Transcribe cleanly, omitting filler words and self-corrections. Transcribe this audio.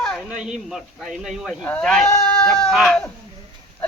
નહીં મરતા નહીં વહી જાય જફા.